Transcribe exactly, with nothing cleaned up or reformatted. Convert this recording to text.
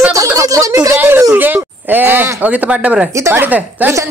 ए ओगी तर पाड्ड बरं. इथं पाडित.